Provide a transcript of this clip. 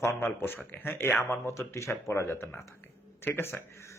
Formal পোশাকে, হ্যাঁ, এই আমার মতো টি শার্ট পরা যাতে না থাকে, ঠিক আছে?